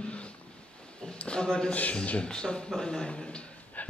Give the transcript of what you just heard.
Aber das schafft man allein nicht.